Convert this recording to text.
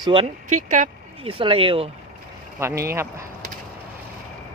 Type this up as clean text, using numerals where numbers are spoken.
สวนพริกครับอิสราเอล วันนี้ครับ